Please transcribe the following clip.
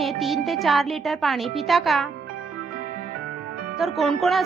3 ते 4 लिटर पाणी पिता का? तर कोण कोण?